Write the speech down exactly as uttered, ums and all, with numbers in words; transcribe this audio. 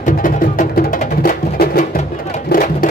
(no speech)